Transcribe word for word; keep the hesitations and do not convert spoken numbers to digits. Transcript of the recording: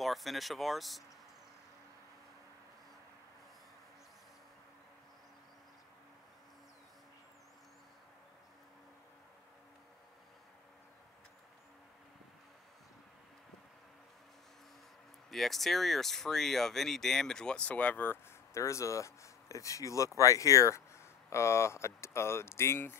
Finish of ours. The exterior is free of any damage whatsoever. There is a, if you look right here, uh, a, a ding.